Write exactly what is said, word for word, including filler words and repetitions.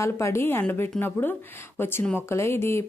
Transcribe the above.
పడి ఎండబెట్టినప్పుడు వచ్చిన మొక్కలే ఇది.